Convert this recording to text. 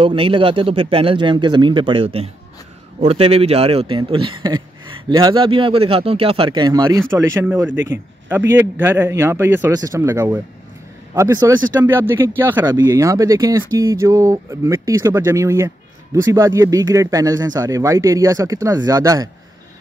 लोग नहीं लगाते तो फिर पैनल जो है उनके ज़मीन पे पड़े होते हैं, उड़ते हुए भी जा रहे होते हैं। तो लिहाजा अभी मैं आपको दिखाता हूँ क्या फ़र्क है हमारी इंस्टॉलेशन में। और देखें अब ये घर है, यहाँ पर ये सोलर सिस्टम लगा हुआ है। अब इस सोलर सिस्टम पे आप देखें क्या ख़राबी है। यहाँ पे देखें इसकी जो मिट्टी इसके ऊपर जमी हुई है। दूसरी बात ये B grade panels हैं सारे, वाइट एरिया इसका कितना ज़्यादा है।